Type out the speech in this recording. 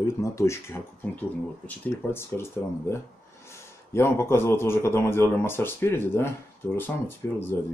На точки акупунктурные, вот, по 4 пальца с каждой стороны, да. Я вам показывал это уже, когда мы делали массаж спереди, да, то же самое теперь вот сзади.